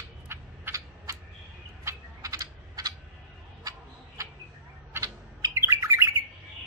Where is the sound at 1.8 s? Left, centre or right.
Right.